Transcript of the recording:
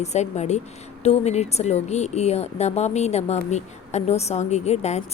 Decide ಮಾಡಿ 2 ಮಿನಿಟ್ಸಲ್ಲಿ ಹೋಗಿ ಈ ನಮಾಮಿ ನಮಾಮಿ ಅನ್ನೋ ಸಾಂಗಿಗೆ ಡ್ಯಾನ್ಸ್.